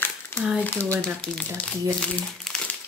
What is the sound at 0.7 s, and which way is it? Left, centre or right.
Speech, centre.